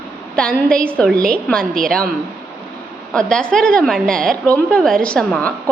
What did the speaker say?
தந்தை சொல்லே மந்திரம். தசரத மன்னர் ரொம்ப வருஷமாக.